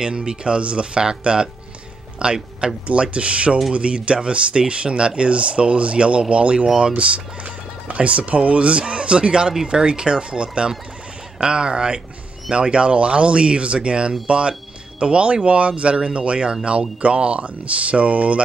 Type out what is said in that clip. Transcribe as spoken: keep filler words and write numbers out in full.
In because of the fact that I, I like to show the devastation that is those yellow Wollywogs, I suppose. So you gotta be very careful with them. Alright, now we got a lot of leaves again, but the Wollywogs that are in the way are now gone, so that